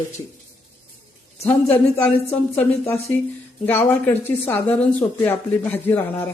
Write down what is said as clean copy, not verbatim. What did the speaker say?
झणझणीत आणि चमचमीत अशी गावाकडची साधारण सोपी आपली भाजी राहणार.